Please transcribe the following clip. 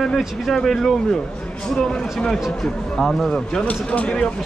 Ne çıkacağı belli olmuyor. Bu da onun içinden çıktı. Anladım. Canı sıkılan biri yapmış.